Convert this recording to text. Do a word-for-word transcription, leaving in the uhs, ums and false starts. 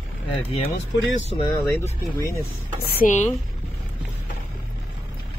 É, viemos por isso, né? Além dos pinguins. Sim.